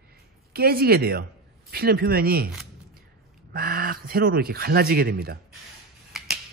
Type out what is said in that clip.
깨지게 돼요. 필름 표면이 막 세로로 이렇게 갈라지게 됩니다.